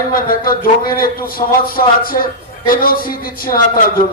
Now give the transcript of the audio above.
একটা জমির একটু সমস্যা আছে, এনওসি দিচ্ছে না তার জন্য।